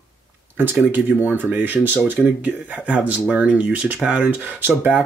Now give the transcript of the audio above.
It's going to give you more information. So it's going to have this learning usage patterns. So back